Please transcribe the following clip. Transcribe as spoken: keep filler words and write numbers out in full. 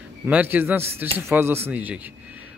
Merkezden stresin fazlasını yiyecek.